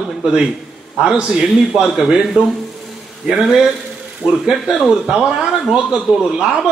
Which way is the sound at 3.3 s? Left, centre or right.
Centre.